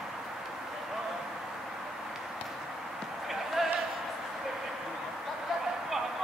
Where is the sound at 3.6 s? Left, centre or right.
Centre.